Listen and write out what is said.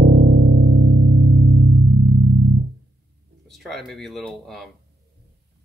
Let's try maybe a little.